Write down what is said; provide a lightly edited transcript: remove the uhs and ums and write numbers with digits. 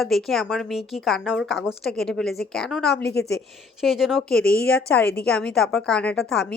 দেখে আমার মেয়ে কি কান্না, ওর কাগজটা কেটে ফেলেছে, কেন নাম লিখেছে সেই জন্য ও কেঁদেই যাচ্ছে। আর এদিকে আমি তারপর কান্নাটা থামিয়ে।